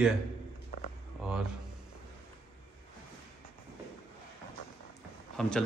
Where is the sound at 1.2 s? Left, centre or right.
Centre.